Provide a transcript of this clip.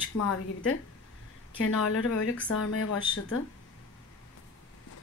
Açık mavi gibi de. Kenarları böyle kızarmaya başladı.